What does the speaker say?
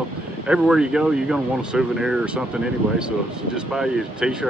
Everywhere you go, you're going to want a souvenir or something anyway, so just buy you a t-shirt.